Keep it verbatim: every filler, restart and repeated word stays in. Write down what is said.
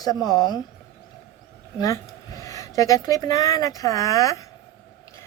สมอง นะ เจอกันคลิปหน้านะคะ